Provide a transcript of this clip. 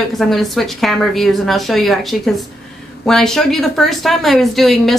Because I'm going to switch camera views and I'll show you actually, because when I showed you the first time I was doing